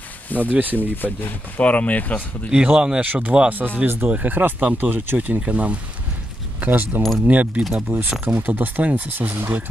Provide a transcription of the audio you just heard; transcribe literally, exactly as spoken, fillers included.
На две семьи поделим. Парами якраз ходить. И главное, что два со звездой. Как раз там тоже четенько нам. Каждому не обидно будет, что кому-то достанется со звездой.